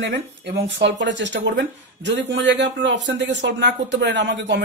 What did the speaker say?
নেবেন এবং সলভ করার চেষ্টা করবেন। যদি কোনো জায়গায় আপনারা অপশন থেকে সলভ না করতে পারেন, আমাকে কমেন্ট।